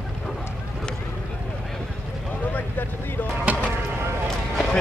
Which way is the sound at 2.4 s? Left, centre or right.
Left.